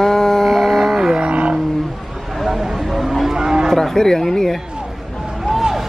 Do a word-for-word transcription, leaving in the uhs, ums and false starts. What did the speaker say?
Yang terakhir yang ini ya.